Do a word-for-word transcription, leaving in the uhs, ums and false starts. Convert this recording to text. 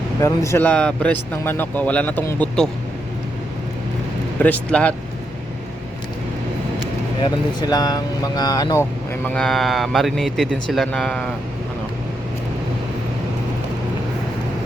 Meron din sila breast ng manok, oh. Wala na tong buto. Breast lahat. Meron din silang mga ano, may mga marinated din sila na ano.